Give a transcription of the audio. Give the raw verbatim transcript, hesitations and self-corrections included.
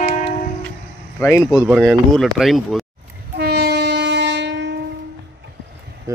Train போகுது பாருங்கள், எங்கள் ஊரில் ட்ரெயின் போகுது.